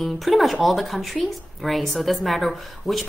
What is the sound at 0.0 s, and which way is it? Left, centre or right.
Speech, centre.